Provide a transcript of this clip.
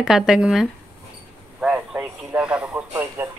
कातक में। बस सही किलर का तो कुछ तो इज्जत।